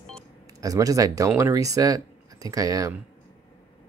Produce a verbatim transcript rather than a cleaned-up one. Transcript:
As much as I don't want to reset, I think I am.